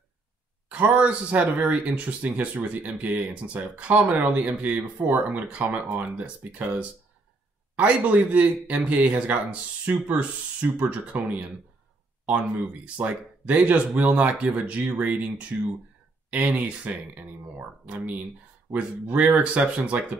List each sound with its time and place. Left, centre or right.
0.7 s speech: centre
12.8 s speech: centre